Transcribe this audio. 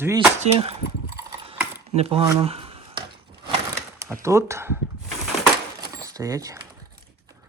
200. Непогано. А тут стоять.